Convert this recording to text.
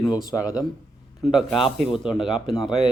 സ്വാഗതം. കണ്ടോ, കാപ്പി പൂത്തുകൊണ്ട് കാപ്പി നിറയെ.